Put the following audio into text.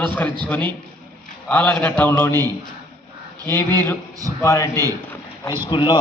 పురస్కరించుకొని Allagadda టౌన్లోని KV Subbareddy high స్కూల్లో.